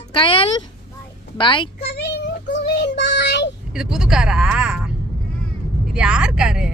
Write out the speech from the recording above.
கயல் பாய். இது புது காரா? இது யார் காரு?